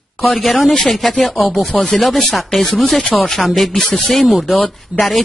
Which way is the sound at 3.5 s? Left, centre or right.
Centre.